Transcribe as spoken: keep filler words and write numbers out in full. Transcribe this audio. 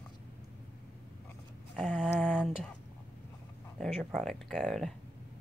And there's your product code.